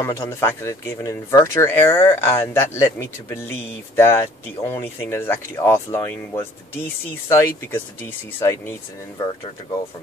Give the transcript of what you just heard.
Comment on the fact that it gave an inverter error, and that led me to believe that the only thing that is actually offline was the DC side, because the DC side needs an inverter to go from